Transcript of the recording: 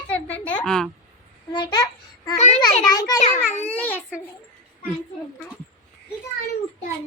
ഇട്ടിട്ടുണ്ട്. എന്നിട്ട് അത് വലുതായി കഴിഞ്ഞാൽ നല്ല രസമുണ്ട്. ഇതാണ് മുട്ട.